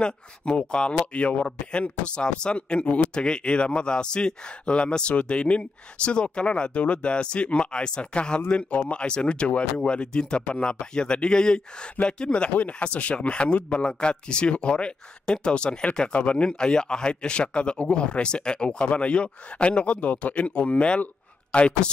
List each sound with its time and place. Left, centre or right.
0.0 s speech: left
16.4 s speech: centre